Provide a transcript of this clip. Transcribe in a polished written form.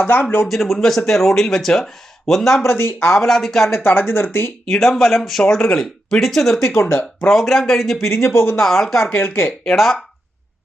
സദാം ലോഡ്ജിന് മുൻവശത്തെ റോഡിൽ വെച്ച് ഒന്നാം പ്രതി ആവലാതിക്കാരനെ തടഞ്ഞു നിർത്തി ഇടം വലം ഷോൾഡറുകളിൽ പിടിച്ചു നിർത്തിക്കൊണ്ട് പ്രോഗ്രാം കഴിഞ്ഞ് പിരിഞ്ഞു പോകുന്ന ആൾക്കാർ കേൾക്കെ എടാ.